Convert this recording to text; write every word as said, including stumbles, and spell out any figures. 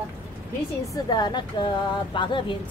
平行式的那个保特瓶。